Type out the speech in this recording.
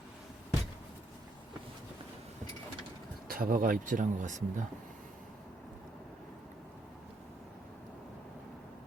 잡어가 입질한 것 같습니다.